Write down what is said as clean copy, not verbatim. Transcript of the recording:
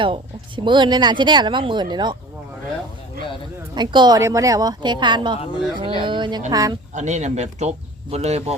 สิมื้ออื่นในนานสิแล้วแล้วมั้งมื้ออื่นนี่เนาะ อันก่อเดี๋ยวบ่แล้วบ่เทคานบ่เออยังคาน อันนี้เนี่ยแบบจบบ่เลยบ่